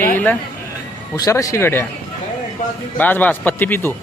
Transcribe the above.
येईल हुशारच गड्या. बास बास, पत्ती पी तू.